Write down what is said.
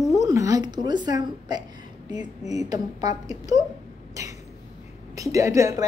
Naik turun sampai di tempat itu tidak ada.